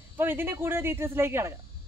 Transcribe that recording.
അപ്പം ഇതിന്റെ കൂടുതൽ ഡീറ്റെയിൽസിലേക്ക് കടക്കാം.